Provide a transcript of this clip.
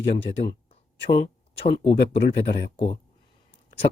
경제 등 총 1,500부를 배달하였고.